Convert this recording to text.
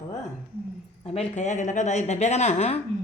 ಆಮೇಲೆ ಕೈಯಾಗ ಲಗದ ಡಬ್ಬ್ಯಾಗನ.